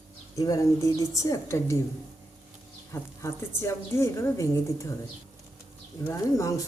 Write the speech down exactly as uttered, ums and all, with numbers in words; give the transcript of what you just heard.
এবার আমি দিয়ে দিচ্ছি একটা ডিম। হাতে চাপ দিয়ে এভাবে ভেঙে দিতে হবে। এবার আমি মাংস।